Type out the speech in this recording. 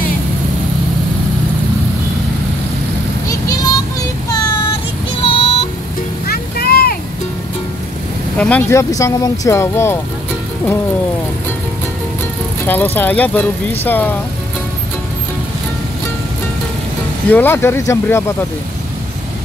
Iki lo clipper, iki lo anting. Emang dia bisa ngomong Jawa? Oh. Kalau saya baru bisa. Yola dari jam berapa tadi?